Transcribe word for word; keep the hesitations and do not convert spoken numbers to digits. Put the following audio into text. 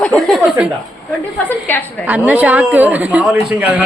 Twenty percent. Twenty percent cash back. అన్న shock. మామూలు విషయం కాదు.